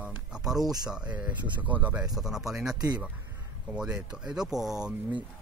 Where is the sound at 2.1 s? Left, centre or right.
Centre.